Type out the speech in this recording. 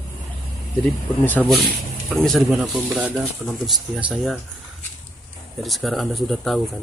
Jadi pemirsa dimanapun berada, penonton setia saya, jadi sekarang Anda sudah tahu kan.